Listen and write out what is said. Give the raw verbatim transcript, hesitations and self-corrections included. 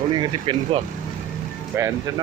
ตรงนี้ก็ที่เป็นพวก แบรนด์ช